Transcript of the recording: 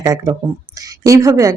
এক রকম। এইভাবে।